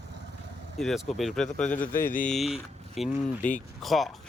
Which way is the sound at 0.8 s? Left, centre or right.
Centre.